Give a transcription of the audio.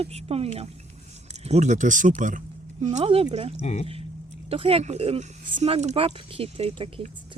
Przypomina. Kurde, to jest super. No dobre. Trochę jak smak babki tej takiej.